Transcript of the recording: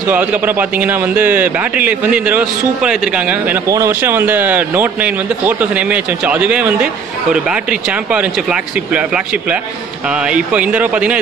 So அதுக்கப்புறம் பார்த்தீங்கன்னா வந்து பேட்டரி லைஃப் வந்து இந்த தடவை சூப்பராக எடுத்திருக்காங்க. ஏன்னா போன வருஷம் வந்த நோட் 9 வந்து 4000 mAh வந்துச்சு. அதுவே வந்து ஒரு பேட்டரி சாம்பாக இருந்துச்சு ஃப்ளாக்ஷிப்பில். இப்போ இந்த தடவை பார்த்தீங்கன்னா.